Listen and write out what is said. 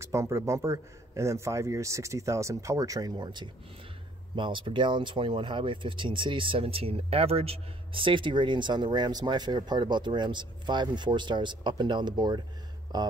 Bumper to bumper, and then 5 years, 60,000 powertrain warranty. Miles per gallon, 21 highway, 15 city, 17 average. Safety ratings on the Rams. My favorite part about the Rams, 5 and 4 stars up and down the board.